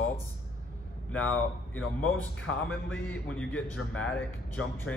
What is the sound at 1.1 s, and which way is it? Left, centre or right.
Speech, centre.